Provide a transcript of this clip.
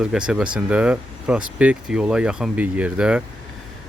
Qəsəbəsində prospekt yola yaxın bir yerdə.